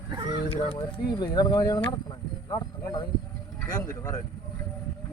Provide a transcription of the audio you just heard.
Sethuraman CBI നടക്കണ നടക്കണേ നടത്തണം. എന്തിനു പറയുന്നു?